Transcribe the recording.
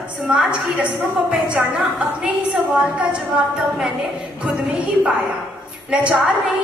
समाज की रस्मों को पहचाना, अपने ही सवाल का जवाब तब मैंने खुद में ही पाया। लाचार नहीं।